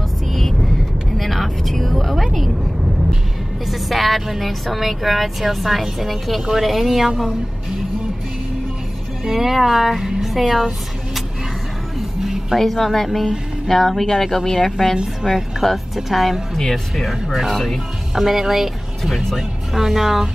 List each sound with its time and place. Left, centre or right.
0.3 s vehicle: centre
3.7 s music: centre
4.7 s speech: centre
9.2 s speech: centre
12.2 s music: centre
12.9 s speech: centre
15.6 s speech: centre
18.1 s speech: centre